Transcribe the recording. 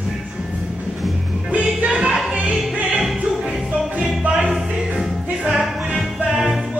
We cannot leave him to his own devices. His act would in fact.